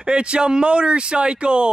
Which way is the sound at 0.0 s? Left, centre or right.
Right.